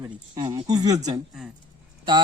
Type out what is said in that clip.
হ্যাঁ, কুচবিহার যাই। হ্যাঁ। তা।